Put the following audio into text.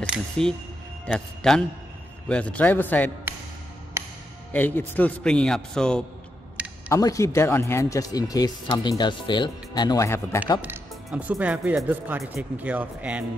As you can see, that's done. Whereas the driver's side, it's still springing up. So I'm gonna keep that on hand just in case something does fail. I know I have a backup. I'm super happy that this part is taken care of, and